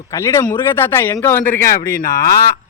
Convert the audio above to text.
கல்லிடை முருக தாத்தா எங்கே வந்திருக்கேன் அப்படின்னா,